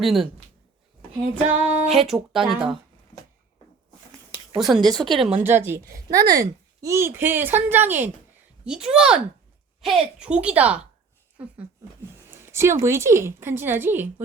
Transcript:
우리는 해적 해족단이다. 우선 내 소개를 먼저 하지. 나는 이 배의 선장인 이주원 해족이다. 수염 보이지? 간지나지?